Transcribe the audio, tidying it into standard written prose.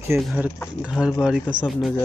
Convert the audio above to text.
ये घर बारी का सब नजारा।